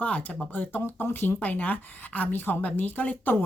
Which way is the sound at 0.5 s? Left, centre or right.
Left.